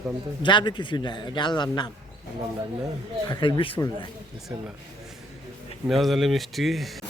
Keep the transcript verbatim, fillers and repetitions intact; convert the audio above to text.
যাবে কিছু না, এটা আল্লাহর নাম। আল্লাহর নাম না? খালি বিসমুল্লাহ। বিসমিল্লাহ। নেওয়াজ আলী মিষ্টি।